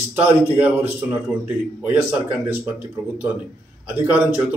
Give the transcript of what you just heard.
ఇష్టారీతిగా వ్యవహరిస్తున్నటువంటి YSR Congress party ప్రభుత్వాన్ని అధికారం చేతులు.